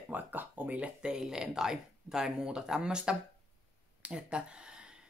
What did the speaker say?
Vaikka omille teilleen tai muuta tämmöistä. Että.